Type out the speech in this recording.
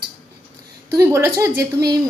তুমি বলেছো যে তুমি